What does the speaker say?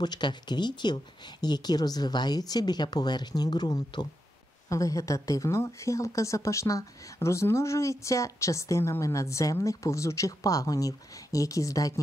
Бочках квітів, які розвиваються біля поверхні ґрунту. Вегетативно фіалка запашна розмножується частинами надземних повзучих пагонів, які здатні